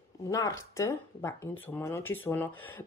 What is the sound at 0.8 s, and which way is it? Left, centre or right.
A woman's voice, centre.